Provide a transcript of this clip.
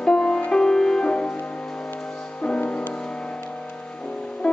(no speech)